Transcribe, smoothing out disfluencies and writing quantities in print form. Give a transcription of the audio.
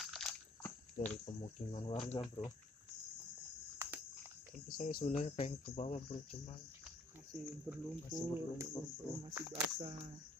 Dari pemukiman warga, bro. Tapi saya sebenarnya pengen ke bawah, bro, cuman masih berlumpur, masih berlumpur, bro. Masih basah.